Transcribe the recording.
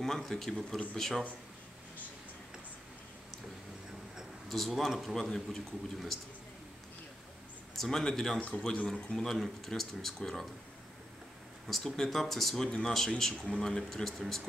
Документ, який би передбачав дозвола на проведення будь-якого будівництва. Земельна ділянка виділена комунальному підприємству міської ради. Наступний етап – це сьогодні наше інше комунальне підприємство міської.